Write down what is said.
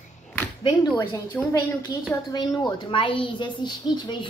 Vem duas, gente. Um vem no kit e outro vem no outro. Mas esses kits vêm